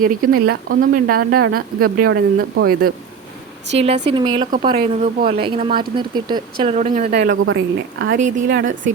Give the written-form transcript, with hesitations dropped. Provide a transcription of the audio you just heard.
പ്രതികരിക്കുന്നില്ല. ഒന്നും മിണ്ടാണ്ടാണ് ഗബ്രി അവിടെ നിന്ന് പോയത്. ചില സിനിമയിലൊക്കെ പറയുന്നത് പോലെ ഇങ്ങനെ മാറ്റി നിർത്തിയിട്ട് ചിലരോട് ഇങ്ങനെ ഡയലോഗ് പറയില്ലേ, ആ രീതിയിലാണ്.